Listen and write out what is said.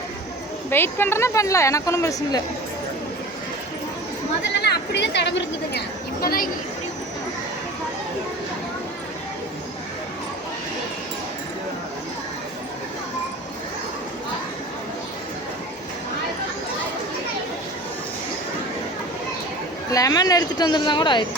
Wait பண்ணுறேன்னா பண்ணலாம், எனக்கு ஒன்றும் பிரச்சனை இல்லை. முதல்லலாம் அப்படிதான் தடம் இருந்ததுங்க, இப்பதான் இங்க இப்படி விட்டுட்டாங்க. லெமன் எடுத்துகிட்டு வந்திருந்தா கூட ஆயிடுச்சு.